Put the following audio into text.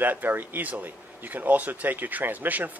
That very easily. You can also take your transmission